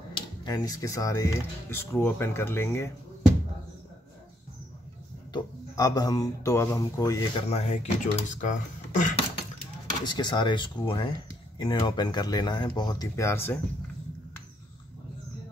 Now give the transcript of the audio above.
And इसके सारे screw open कर लेंगे। तो अब हमको ये करना है कि जो इसके सारे स्क्रू हैं इन्हें ओपन कर लेना है बहुत ही प्यार से।